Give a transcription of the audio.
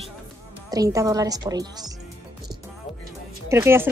$30 por ellos. Creo que ya se